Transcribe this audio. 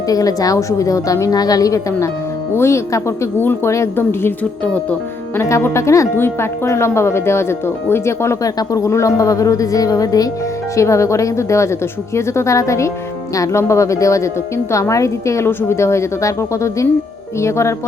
দিতে গেলে যা অসুবিধা হতো, আমি নাগালই পেতাম না। ওই কাপড়কে গুল করে একদম ঢিল ছুটতে হতো, মানে কাপড়টাকে না দুই পাট করে লম্বাভাবে দেওয়া যেত। ওই যে কলপের কাপড়গুলো লম্বাভাবে রোদে যেভাবে দেয় সেভাবে করে কিন্তু দেওয়া যেত, শুকিয়ে যেত তাড়াতাড়ি আর লম্বাভাবে দেওয়া যেত। কিন্তু আমারই দিতে গেলে অসুবিধা হয়ে যেত। তারপর কতদিন ইয়ে করার পর।